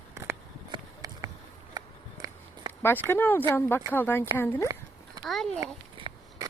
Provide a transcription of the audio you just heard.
Başka ne alacaksın bakkaldan kendine? Anne.